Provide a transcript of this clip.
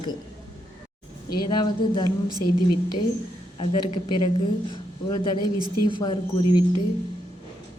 ஏதாவது தர்மம் செய்துவிட்டு அதற்கு பிறகு ஒரு தடவை இஸ்திக்ஃபார் கூறிவிட்டு.